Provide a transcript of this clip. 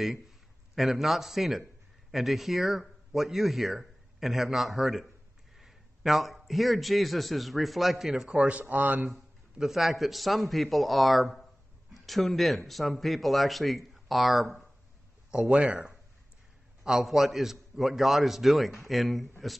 And have not seen it, and to hear what you hear and have not heard it. Now, here Jesus is reflecting, of course, on the fact that some people are tuned in. Some people actually are aware of what God is doing in